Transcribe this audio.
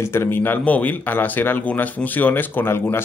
El terminal móvil al hacer algunas funciones con algunas